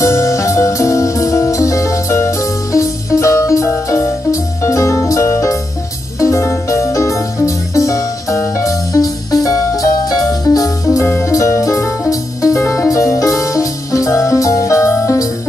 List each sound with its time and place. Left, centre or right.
0.0 s music: left
11.0 s music: left